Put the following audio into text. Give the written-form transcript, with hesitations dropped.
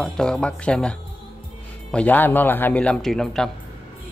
Cho các bác xem nha. Và giá em nó là 25 triệu 500.